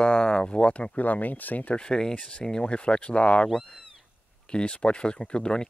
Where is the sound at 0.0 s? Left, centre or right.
Left.